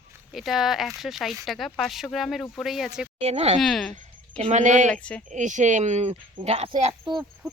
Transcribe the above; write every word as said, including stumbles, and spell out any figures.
এটা একশো ষাট টাকা, পাঁচশো গ্রামের উপরেই আছে। না। হুম, কি মানে সুন্দর লাগছে। এসে গাছে এত।